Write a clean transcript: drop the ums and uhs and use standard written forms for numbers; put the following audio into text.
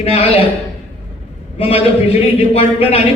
आल्या, मग माझं फिशरीज डिपार्टमेंट आणि.